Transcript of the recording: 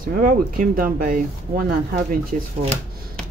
Remember, we came down by 1.5 inches for